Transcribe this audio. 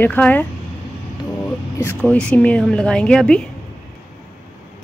रखा है, तो इसको इसी में हम लगाएंगे अभी।